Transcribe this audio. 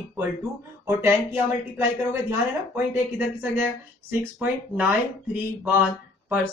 equal to, और 10 की यहां मल्टीप्लाई करोगे, ध्यान है ना, 0.1 इधर खिसक जाएगा, 6.931%